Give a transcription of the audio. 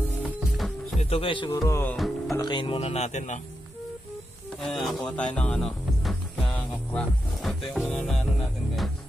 So ito guys, siguro palakihin muna natin, no. Ayan, kuha tayo ng ano, ng okra. Ito yung mga na ano natin guys.